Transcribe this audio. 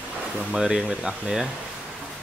ចូលមើលរាងវាទាំងអស់គ្នា។